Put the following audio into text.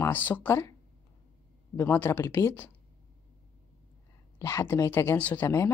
مع السكر بمضرب البيض لحد ما يتجانسوا تماما.